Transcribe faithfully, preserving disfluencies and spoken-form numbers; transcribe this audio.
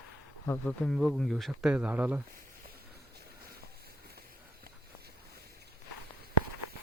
आता तुम्ही बघून घेऊ शकता या झाडाला.